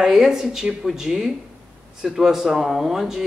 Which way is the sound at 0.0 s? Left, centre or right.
Centre.